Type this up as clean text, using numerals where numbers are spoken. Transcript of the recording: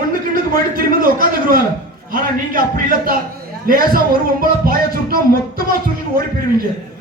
ஒண்ணுக்கு போயிட்டு திரும்பி வந்து உட்காந்துக்குருவாங்க. ஆனா நீங்க அப்படி இல்லத்தா, லேசா ஒரு ஒம்பளை பாய சுருட்டா மொத்தமா சுருட்டிட்டு ஓடி போயிருவீங்க.